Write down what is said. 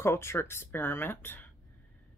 Culture experiment.